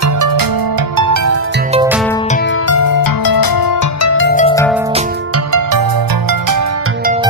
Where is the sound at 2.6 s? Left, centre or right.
Left.